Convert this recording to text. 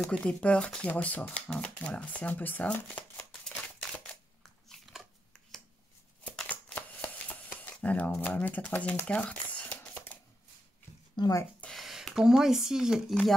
Le côté peur qui ressort. Hein. Voilà, c'est un peu ça. Alors, on va mettre la troisième carte. Ouais. Pour moi, ici, il y